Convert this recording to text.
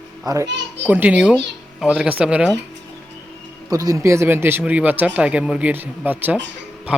আর continue আমাদের কাছে আপনারা প্রতিদিন পেয়ে যাবেন দেশি মুরগির বাচ্চা, টাইগার মুরগির বাচ্চা।